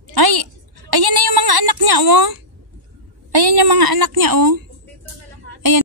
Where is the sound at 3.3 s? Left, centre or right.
Right.